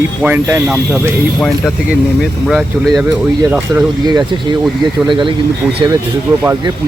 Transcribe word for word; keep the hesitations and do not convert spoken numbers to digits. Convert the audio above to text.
এই পয়েন্টটায় নামতে হবে। এই পয়েন্টটা থেকে নেমে তোমরা চলে যাবে ওই যে রাস্তাটা ওদিকে গেছে, সেই ওদিকে চলে গেলে কিন্তু পৌঁছে যাবে দেশপ্রিয় পার্কে।